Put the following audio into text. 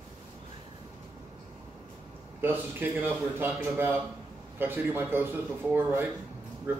Dust is kicking up. We were talking about coccidioidomycosis before, right?